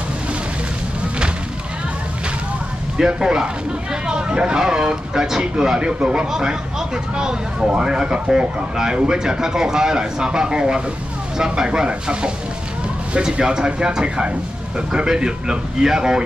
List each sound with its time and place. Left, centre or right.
3.0 s speech: centre